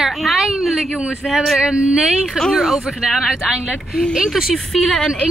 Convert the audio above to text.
Eindelijk jongens, we hebben er 9 uur over gedaan uiteindelijk. Inclusief file en